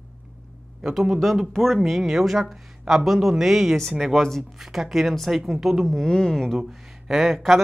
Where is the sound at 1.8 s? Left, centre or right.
Centre.